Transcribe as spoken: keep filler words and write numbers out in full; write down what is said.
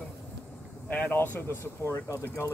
And also the support of the Gully.